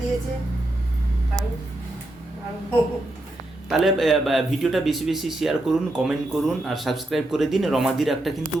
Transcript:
দিয়েছে। তাহলে ভিডিওটা বেশি বেশি শেয়ার করুন, কমেন্ট করুন আর সাবস্ক্রাইব করে দিন। রমাদির একটা কিন্তু।